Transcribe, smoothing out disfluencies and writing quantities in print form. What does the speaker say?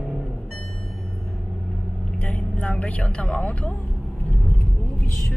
Da hinten lagen welche unterm Auto. Oh, wie schön.